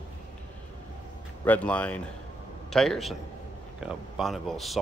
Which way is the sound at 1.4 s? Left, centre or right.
Centre.